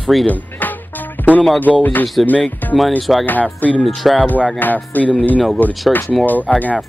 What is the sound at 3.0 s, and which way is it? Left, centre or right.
Speech, centre.